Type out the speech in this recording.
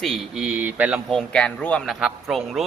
4E เป็นลำโพงแกนร่วมนะครับ ตรงรุ่น